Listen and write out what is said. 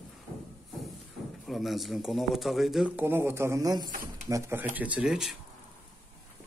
Bura mənzilin qonaq otağı idi. Qonaq otağından mətbəxə keçirik.